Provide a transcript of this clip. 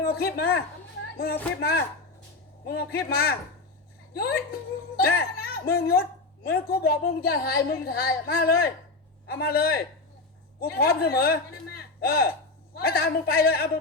เอาคลิปมา มึงเอาคลิปมา มึงเอาคลิปมา หยุด แน่มึงหยุด มึงกูบอกมึงจะถ่าย มึงถ่าย มาเลย เอามาเลย กูพร้อมเสมอ เออ ไม่ตามมึงไปเลย เอามึง